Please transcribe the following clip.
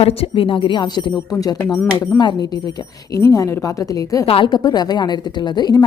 കുറച്ച് വിനാഗിരി ആവശ്യത്തിന് ഉപ്പും ചേർത്ത് നന്നായിട്ടൊന്ന് മാരിനേറ്റ് ചെയ്ത് വെക്കുക. ഇനി ഞാനൊരു പാത്രത്തിലേക്ക് 1/4 കപ്പ് റവയാണ് എടുത്തിട്ടുള്ളത്. ഇനി